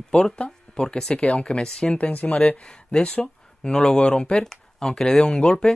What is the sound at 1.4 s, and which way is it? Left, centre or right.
Speech, centre.